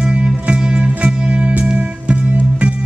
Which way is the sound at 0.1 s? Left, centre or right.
Centre.